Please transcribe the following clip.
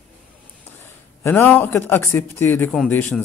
هنا كت accepter les conditions.